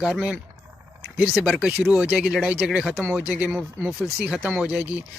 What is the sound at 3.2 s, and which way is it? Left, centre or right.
Speech, centre.